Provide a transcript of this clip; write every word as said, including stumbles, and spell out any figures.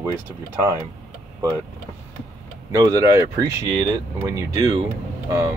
Waste of your time, but know that I appreciate it when you do. Um,